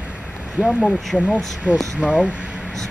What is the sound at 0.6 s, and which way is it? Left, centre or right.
Speech, right.